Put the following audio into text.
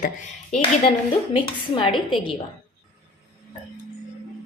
ಈಗ ಇದನ್ನೊಂದು ಮಿಕ್ಸ್ ಮಾಡಿ ತೆಗೆಯುವ.